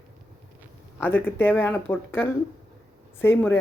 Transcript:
அதற்கு தேவையான பொருட்கள், செய்முறை.